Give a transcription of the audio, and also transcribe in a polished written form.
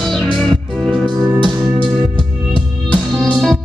(no speech)